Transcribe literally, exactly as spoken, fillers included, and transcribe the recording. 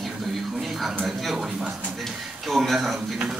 きるというふうに考えておりますので、今日皆さん受けていた